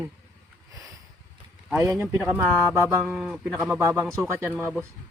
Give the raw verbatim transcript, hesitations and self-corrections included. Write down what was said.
Ayan yung pinakamababang pinakamababang sukat yan mga boss.